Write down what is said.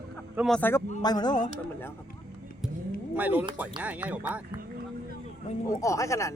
รถมอเตอร์ไซค์ก็ไปหมดแล้วเหรอ ไปหมดแล้วครับ ไม่รถมันปล่อยง่ายง่ายกว่าบ้าน โอ้ออกให้ขนาด